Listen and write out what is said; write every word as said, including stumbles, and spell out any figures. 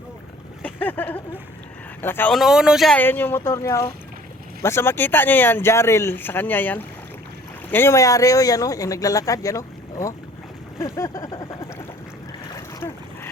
Naka-uno-uno siya, yan yung motor niya oh. Basta makita niyo yan, Jaril, sa kanya yan. Yan yung may-ari oh, yan oh, yung naglalakad yan oh. Oh.